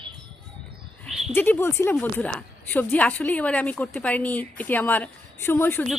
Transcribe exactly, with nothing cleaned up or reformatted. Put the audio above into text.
যেটি বলছিলাম বন্ধুরা, সবজি আসলে এবারে আমি করতে পারিনি, এটি আমার সময় সুযোগ।